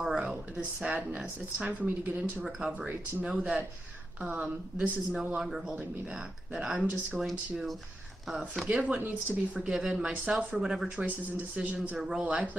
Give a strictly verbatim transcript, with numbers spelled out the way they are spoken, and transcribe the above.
This sadness. It's time for me to get into recovery, to know that um, this is no longer holding me back, that I'm just going to uh, forgive what needs to be forgiven, myself for whatever choices and decisions or role I play.